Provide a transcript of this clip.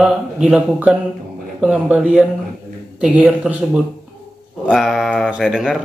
Dilakukan pengembalian TGR tersebut. Saya dengar.